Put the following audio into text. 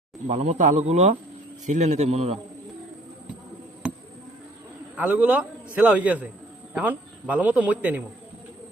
ভালো মতো আলুগুলো ছিলে নিতে মনোরা। আলুগুলো সেলা হয়ে গেছে, এখন ভালো মতো মরতে নিব।